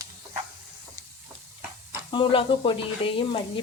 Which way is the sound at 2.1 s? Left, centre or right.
Left.